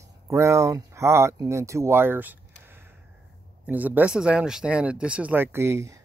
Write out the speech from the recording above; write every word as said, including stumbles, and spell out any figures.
Ground, hot, and then two wires. And as the best as I understand it, this is like a